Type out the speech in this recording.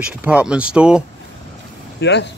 Department store. Yes.